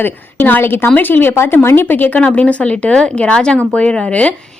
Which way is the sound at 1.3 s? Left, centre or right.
Left.